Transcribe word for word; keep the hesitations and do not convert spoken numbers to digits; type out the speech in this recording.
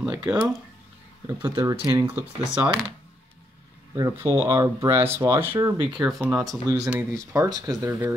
Let go. We're gonna put the retaining clip to the side. We're gonna pull our brass washer. Be careful not to lose any of these parts because they're very